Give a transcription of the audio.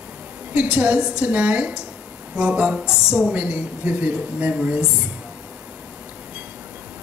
Pictures tonight brought back so many vivid memories.